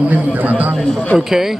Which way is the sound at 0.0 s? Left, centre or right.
Right.